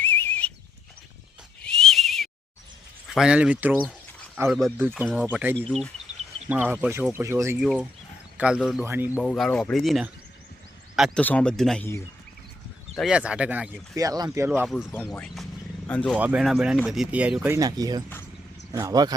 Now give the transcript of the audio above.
Finally મિત્રો, આપણે બધું જ કામ હવે પટાઈ દીધું. મારો પરસેવો પરસેવો થઈ ગયો. કાલ તો ડોહાની બહુ ગાળો વાપરી હતી ને, આજ તો સોણ બધું નાખી ગયું. તળિયા ઝાટકા નાખી. પહેલાં પહેલું આપણું જ કામ હોય. અને જો હવે બેના બેનાની બધી તૈયારીઓ કરી નાખી છે અને હવે.